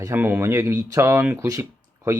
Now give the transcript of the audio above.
다시 한번 보면요. 여기 2090 거의.